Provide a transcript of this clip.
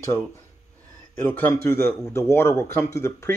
Tote. It'll come through the water will come through the